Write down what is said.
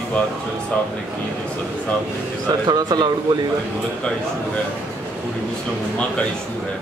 बात जो साहब ने की, जो सदर साहब ने, सर थोड़ा सा लाउड बोलिएगा। मुल्क का इशू है, पूरी मुस्लिम उम्मा का इशू है।